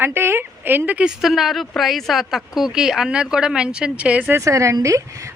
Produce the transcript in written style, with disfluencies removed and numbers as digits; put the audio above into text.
అంటే ఎందుకు ఇస్తున్నారు ప్రైస్ ఆ తక్కువకి అన్నది కూడా మెన్షన్ చేసేసారండి.